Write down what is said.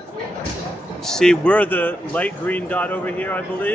See, we're the light green dot over here, I believe.